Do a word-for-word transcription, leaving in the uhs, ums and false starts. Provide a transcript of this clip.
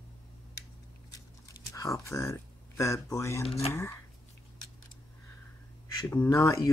Pop that bad boy in there. Should not use